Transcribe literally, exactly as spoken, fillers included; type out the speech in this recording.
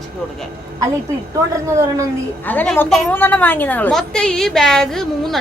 കൊടുക്കാൻ. അല്ല, ഇപ്പൊ ഇട്ടോണ്ടിരുന്നത് ഒരെണ്ണം എന്തി? അതന്നെ, മൊത്തം മൂന്നെണ്ണം വാങ്ങി ഞങ്ങള്. മൊത്തം ഈ ബാഗ് മൂന്നെണ്ണം.